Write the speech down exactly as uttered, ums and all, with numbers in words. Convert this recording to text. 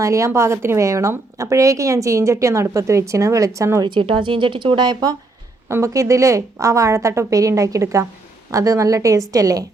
അലിയാൻ പാകത്തിന് വേവണം. അപ്പോഴേക്ക് ഞാൻ ചീഞ്ചട്ടി ഒന്ന് അടുപ്പത്ത് വെച്ചിന് വെളിച്ചെണ്ണ ഒഴിച്ചിട്ടോ. ആ ചീഞ്ചട്ടി ചൂടായപ്പോൾ നമുക്കിതിൽ ആ വാഴത്തട്ട ഉപ്പേരി ഉണ്ടാക്കിയെടുക്കാം. അത് നല്ല ടേസ്റ്റ് അല്ലേ.